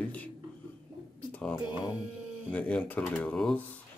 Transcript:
Tamam. Yine enter'lıyoruz.